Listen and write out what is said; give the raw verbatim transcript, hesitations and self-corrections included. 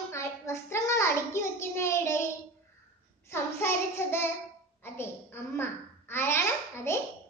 വസ്ത്രങ്ങൾ അടുക്കി വെക്കുന്നതിനിടയിൽ സംസാരിച്ചത്? അതെ, അമ്മ. ആരാണ്? അതെ.